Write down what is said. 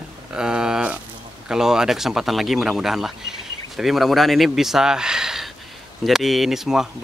Kalau ada kesempatan lagi mudah-mudahan lah. Tapi mudah-mudahan ini bisa menjadi ini semua.